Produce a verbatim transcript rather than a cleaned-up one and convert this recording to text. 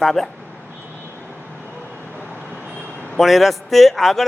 આવ્યા, પણ એ રસ્તે આગળ.